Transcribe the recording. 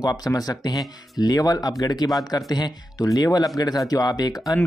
को आप समझ सकते हैं। लेवल अपग्रेड की बात करते हैं तो लेवल अपग्रेड साथियों आप एक